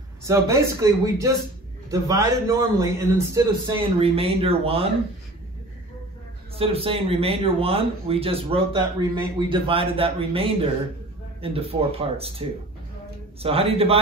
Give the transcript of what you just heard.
So basically, we just divided normally, and instead of saying remainder 1, we just wrote that we divided that remainder into four parts too. So how do you divide?